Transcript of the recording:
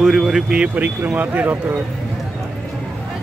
পূর্বরূপে পরিক্রমাতে রত।